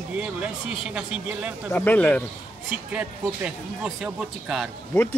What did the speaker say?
Dinheiro, leva, se chegar sem dinheiro, leva também. Também leva. Se crédito for perfume, você é o boticário.